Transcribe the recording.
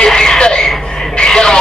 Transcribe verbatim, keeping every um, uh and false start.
dieciséis, Guillermo.